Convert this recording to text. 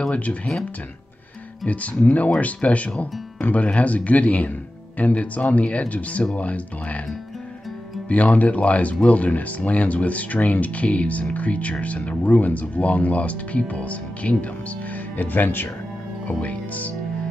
Village of Hamtun. It's nowhere special, but it has a good inn, and it's on the edge of civilized land. Beyond it lies wilderness, lands with strange caves and creatures, and the ruins of long-lost peoples and kingdoms. Adventure awaits.